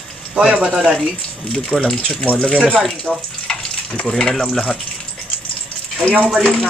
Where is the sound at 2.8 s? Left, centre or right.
Centre.